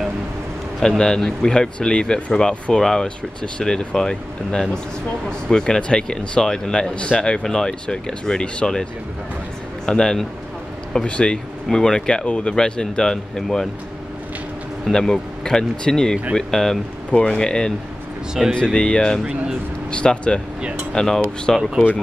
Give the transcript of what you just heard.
And then we hope to leave it for about 4 hours for it to solidify, and then we're going to take it inside and let it set overnight so it gets really solid. And then obviously we want to get all the resin done in one, and then we'll continue with pouring it in into the stator, and I'll start recording.